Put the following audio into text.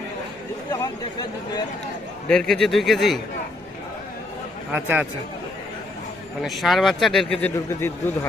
1.5 KG 2 KG. আচ্ছা আচ্ছা, মানে ষাঁড় বাচ্চা 1.5 কেজি 2 কেজি দুধ হয়।